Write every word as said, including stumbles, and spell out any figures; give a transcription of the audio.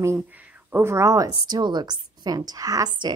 I mean, overall, it still looks fantastic.